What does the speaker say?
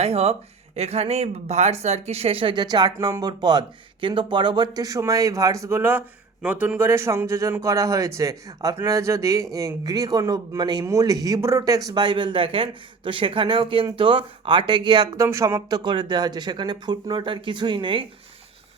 যাই হোক, এখানেই ভার্স আর কি শেষ হয়ে যাচ্ছে 8 নম্বর পদ। কিন্তু পরবর্তী সময় এই ভার্সগুলো নতুন করে সংযোজন করা হয়েছে। আপনারা যদি গ্রিক মানে মূল হিব্রু টেক্সট বাইবেল দেখেন, তো সেখানেও কিন্তু 8-এ গিয়ে একদম সমাপ্ত করে দেওয়া হয়েছে, সেখানে ফুটনোট আর কিছুই নেই।